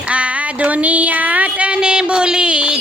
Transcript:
આ દુનિયા તને ભૂલી.